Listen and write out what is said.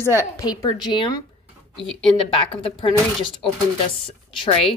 There's a paper jam in the back of the printer. You just open this tray.